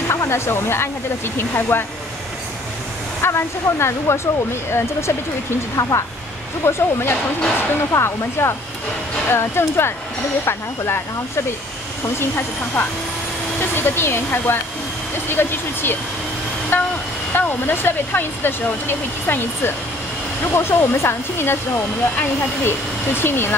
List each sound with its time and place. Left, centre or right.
0.1 s speech: left
3.2 s speech: left
5.8 s speech: left
6.6 s speech: left